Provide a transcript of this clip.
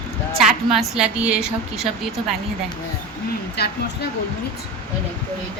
চাট মশলা দিয়ে সব কী সব দিয়ে তো বানিয়ে দেয়। হ্যাঁ। চাট মশলা, গোলমরিচ। অনেক করে।